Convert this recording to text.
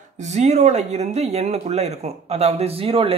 ஜீரோவில் இருந்து எண்ணுக்குள்ளே இருக்கும். அதாவது 0.